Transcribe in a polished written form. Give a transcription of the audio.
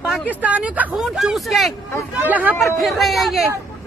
पाकिस्तानियों का खून चूस के यहाँ पर फिर रहे हैं ये।